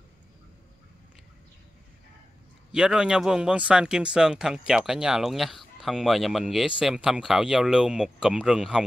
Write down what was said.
Dạ rồi, nhà vườn Bonsai Kim Sơn thân chào cả nhà luôn nha. Thân mời nhà mình ghé xem tham khảo giao lưu một cụm rừng hồng.